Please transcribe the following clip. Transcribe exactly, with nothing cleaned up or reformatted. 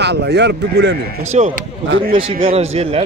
الله يا ربي قول امين. شوف ودير لنا شي كراج ديال.